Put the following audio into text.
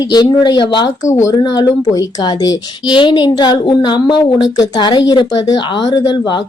என்னுடைய வாக்கு ஒரு நாளும் பொய்க்காது. ஏனென்றால் உன் அம்மா உனக்கு தர இருப்பது ஆறுதல் வாக்கு.